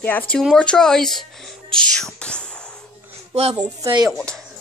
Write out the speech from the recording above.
You have 2 more tries. Level failed.